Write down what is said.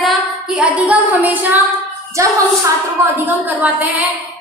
कि अधिगम हमेशा, जब हम छात्रों को अधिगम करवाते हैं।